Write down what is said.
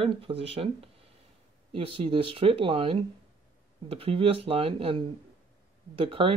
Position, you see the straight line, the previous line, and the current.